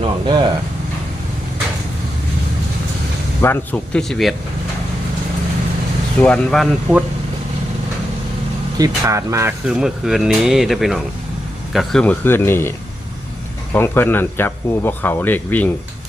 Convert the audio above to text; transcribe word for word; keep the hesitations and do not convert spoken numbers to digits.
น้องเด้อ วันศุกร์ที่สิบเอ็ด ส่วนวันพุธ ที่ผ่านมาคือเมื่อคืนนี้เด้อพี่น้อง ก็คือเมื่อคืนนี้ ของเพิ่นนั่นจับคู่บ่เขาเลขวิ่ง